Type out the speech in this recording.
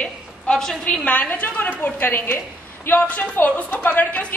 Option 3 manager को report करेंगे, या ऑप्शन 4 उसको पकड़ के उसकी।